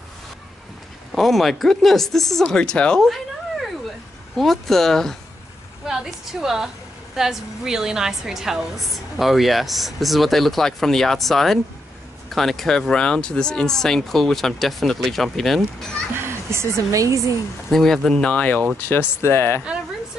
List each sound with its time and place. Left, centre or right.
1.1 s speech: centre
16.4 s a woman's voice: right
17.6 s speech: centre
18.9 s speech: left